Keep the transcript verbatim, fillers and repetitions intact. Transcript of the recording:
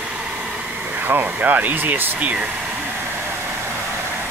Oh my God, easiest steer.